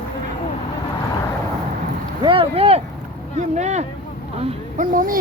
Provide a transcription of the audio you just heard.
เว้ยเว้ย ยิ้มแน่ มันบ่มี